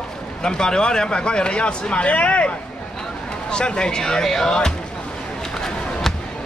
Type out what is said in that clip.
200的话200块，有人要吃吗？200块，现提钱的。